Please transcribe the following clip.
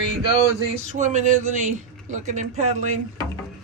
Here he goes. He's swimming, isn't he? Looking and paddling.